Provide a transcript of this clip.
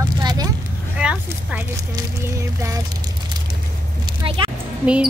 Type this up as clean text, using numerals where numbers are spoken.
Let it, or else the spider's gonna be in your bed. Like Me.